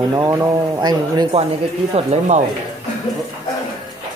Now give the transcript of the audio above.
Nó anh liên quan đến cái kỹ thuật lấy màu.